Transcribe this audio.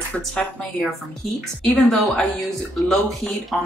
Protect my hair from heat. Even though I use low heat on